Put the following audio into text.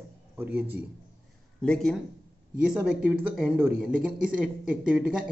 और ये जी। लेकिन ये सब एक्टिविटी तो एंड हो रही है, लेकिन इस एक्टिविटी का।